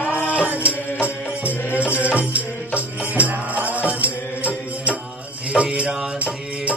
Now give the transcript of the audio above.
Radhe Radhe.